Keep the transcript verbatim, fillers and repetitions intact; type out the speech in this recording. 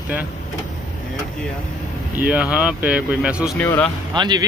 हैं यहाँ पे कोई महसूस नहीं हो रहा। हाँ जी।